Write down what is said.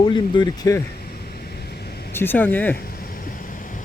어울림도 이렇게 지상에.